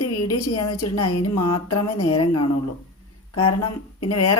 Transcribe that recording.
Video ചെയ്യാന്ന് വെച്ചിട്ടുണ്ടെങ്കിൽ അതിന് മാത്രമേ നേരം കാണുള്ളൂ. കാരണം പിന്നെ വേറെ.